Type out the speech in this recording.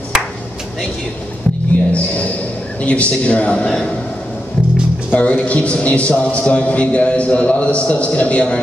Thank you. Thank you guys. Thank you for sticking around. All right, we're going to keep some new songs going for you guys. A lot of the stuff's going to be on our